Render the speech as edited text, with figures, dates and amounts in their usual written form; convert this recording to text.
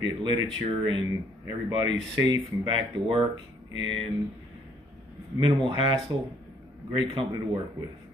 Literature, and everybody's safe and back to work and minimal hassle. Great company to work with.